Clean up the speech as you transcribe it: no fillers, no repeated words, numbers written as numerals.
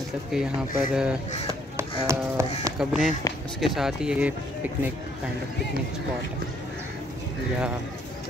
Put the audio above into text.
मतलब कि यहाँ पर कब्रें, उसके साथ ही ये picnic kind of picnic spot है या।